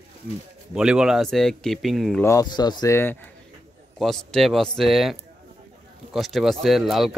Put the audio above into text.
Volleyball আছে, keeping gloves আছে, কস্টেপ আছে, লাল।